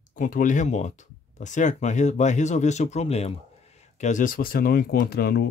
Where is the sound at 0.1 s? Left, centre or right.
Left.